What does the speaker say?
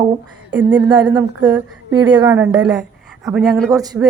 എന്നിരുന്നാലും നമുക്ക് വീഡിയോ കാണണ്ടല്ലേ. അപ്പോൾ ഞങ്ങൾ കുറച്ച്.